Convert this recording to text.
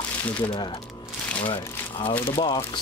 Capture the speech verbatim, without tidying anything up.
Look at that. All right, out of the box.